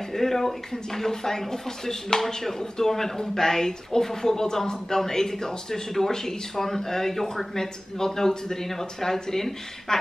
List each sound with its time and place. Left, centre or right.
0.1 s speech: centre